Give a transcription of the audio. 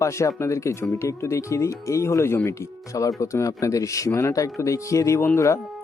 পাশে আপনাদেরকে জমিটি একটু দেখিয়ে দিই। এই হলো জমিটি। সবার প্রথমে আপনাদের সীমানাটা একটু দেখিয়ে দিই বন্ধুরা।